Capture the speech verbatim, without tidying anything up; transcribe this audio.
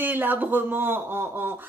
Délabrement en, en,